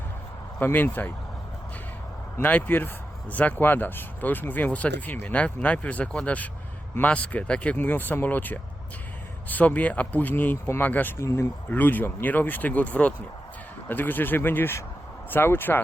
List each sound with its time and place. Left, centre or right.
0.6 s speech: left
2.4 s speech: left
11.2 s speech: left
11.7 s speech: left